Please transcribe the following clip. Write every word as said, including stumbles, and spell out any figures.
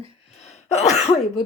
Ой.